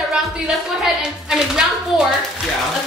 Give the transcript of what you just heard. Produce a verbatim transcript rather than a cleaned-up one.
Round three, let's go ahead and, I mean round four. Yeah. Let's